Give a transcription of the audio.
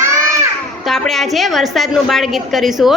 તો આપણે આજે વરસાદનું બાળગીત કરીશું.